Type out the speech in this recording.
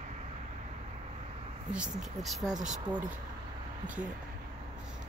I just think it looks rather sporty and cute.